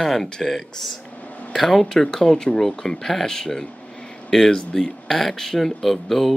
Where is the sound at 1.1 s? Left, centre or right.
Left.